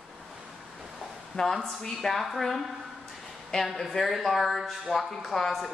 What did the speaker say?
Non-suite bathroom and a very large walk-in closet.